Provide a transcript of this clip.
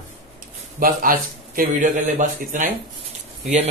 बस आज के वीडियो के लिए बस इतना ही। ये।